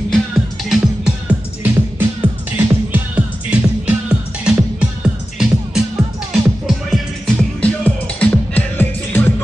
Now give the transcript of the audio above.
From Miami to New York, LA to Puerto.